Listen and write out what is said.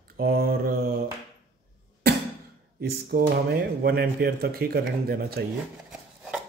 और इसको हमें 1 एम्पियर तक ही करंट देना चाहिए।